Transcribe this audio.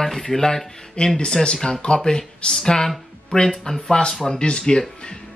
If you like, in the sense you can copy, scan, print and fax from this gear.